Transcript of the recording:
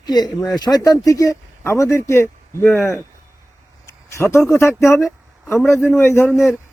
শয়তান থেকে আমাদেরকে সতর্ক থাকতে হবে। আমরা যেন এই ধরনের।